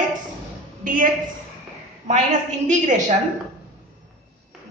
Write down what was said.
X dx minus integration.